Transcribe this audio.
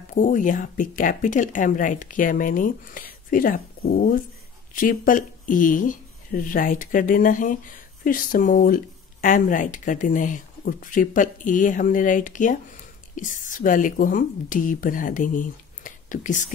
आपको यहाँ पे capital M right किया है मैंने, फिर आपको triple A right कर देना है, फिर small M right कर देना है और ट्रिपल ए हमने राइट किया, इस वाले को हम डी बना देंगे। तो किसके